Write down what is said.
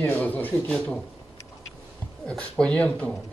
Возложить эту экспоненту.